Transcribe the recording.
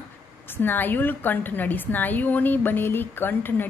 સ્નાયુલ કંઠનળી, સ્નાયુઓની બનેલી કંઠનળી.